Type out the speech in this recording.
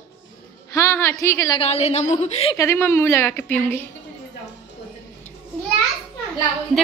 हाँ हाँ ठीक है, लगा लेना मुँह। कहती मैं मुँह लगा के पीऊंगी।